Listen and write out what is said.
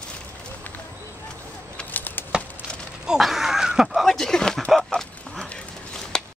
Oh.